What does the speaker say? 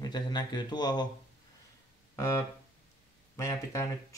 Miten se näkyy tuohon. Meidän pitää nyt.